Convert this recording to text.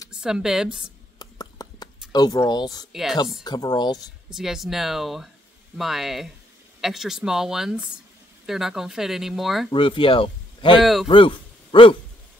Some bibs. Overalls. Yes. Coveralls. As you guys know, my extra small ones, they're not going to fit anymore. Rufio. Hey, Roof. Roof. Roof.